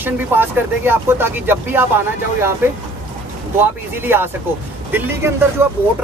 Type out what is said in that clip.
भी पास कर देंगे आपको, ताकि जब भी आप आना चाहो यहाँ पे तो आप इजीली आ सको। दिल्ली के अंदर जो है बोट।